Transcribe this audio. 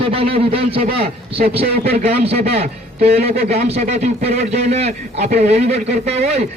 સભાના વિધાનસભા, સબસે ઉપર ગ્રામ સભા. તો એ લોકો ગ્રામ સભાથી ઉપરવટ જઈને આપણે વહીવટ કરતા હોય.